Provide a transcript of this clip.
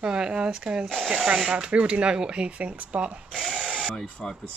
Right, now let's go and get Grandad. We already know what he thinks, but... 95%.